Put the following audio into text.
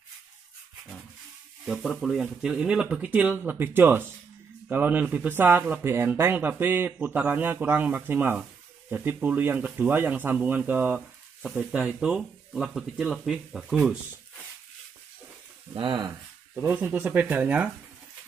Nah, dioper puli yang kecil ini lebih kecil, lebih jos. Kalau ini lebih besar, lebih enteng, tapi putarannya kurang maksimal. Jadi puli yang kedua yang sambungan ke sepeda itu lebih kecil, lebih bagus. Nah, terus untuk sepedanya.